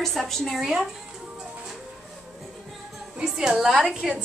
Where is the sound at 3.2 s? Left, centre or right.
Centre.